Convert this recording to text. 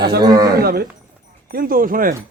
আশা করি কমে যাবে। কিন্তু শোনেন।